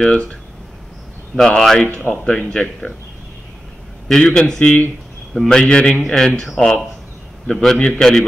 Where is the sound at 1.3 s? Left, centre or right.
Centre.